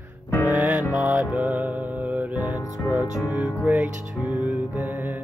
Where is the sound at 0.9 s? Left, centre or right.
Right.